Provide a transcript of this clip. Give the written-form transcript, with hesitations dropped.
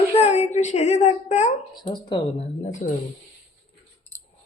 আমি একটু সেজে থাকতাম। সাজতে হবে না, ন্যাচারাল।